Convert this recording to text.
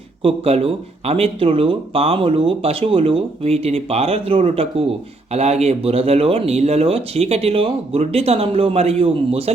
కుక్కలు, అమిత్రులు, పాములు, పశువులు వీటిని పారద్రోలుటకు, అలాగే బురదలో, నీళ్లలో, చీకటిలో, గ్రుడ్డితనంలో మరియు ముసలి.